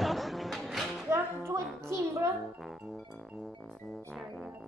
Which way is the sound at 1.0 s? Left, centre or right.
Right.